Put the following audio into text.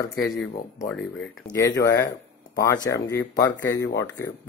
kg body weight. ये जो है 5 mg पर kg।